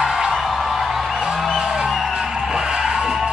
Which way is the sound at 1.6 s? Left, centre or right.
Centre.